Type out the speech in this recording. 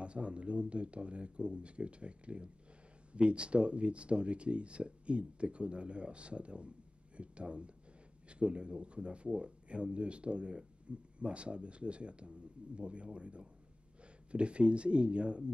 Annorlunda utav den ekonomiska utvecklingen vid större kriser inte kunna lösa dem, utan vi skulle då kunna få ännu större massarbetslöshet än vad vi har idag. För det finns inga.